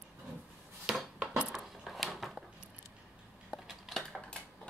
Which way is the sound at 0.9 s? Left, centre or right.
Centre.